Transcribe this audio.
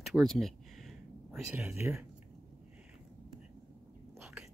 Towards me. Where is it out there? Look at